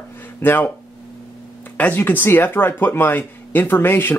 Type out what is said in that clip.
Now, as you can see, after I put my information